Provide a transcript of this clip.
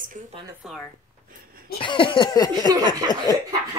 Poop on the floor.